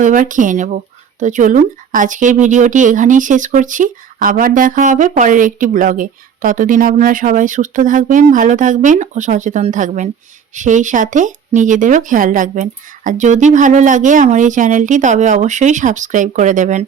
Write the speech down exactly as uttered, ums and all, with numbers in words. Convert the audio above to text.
এবার খেয়ে নেব। তো চলুন, আজকের ভিডিওটি এখানেই শেষ করছি। আবার দেখা হবে পরের একটি ব্লগে। ততদিন আপনারা সবাই সুস্থ থাকবেন, ভালো থাকবেন ও সচেতন থাকবেন, সেই সাথে নিজেদেরও খেয়াল রাখবেন। আর যদি ভালো লাগে আমার এই চ্যানেলটি, তবে অবশ্যই সাবস্ক্রাইব করে দেবেন।